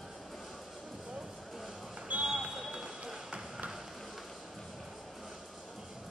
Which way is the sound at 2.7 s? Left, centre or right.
Centre.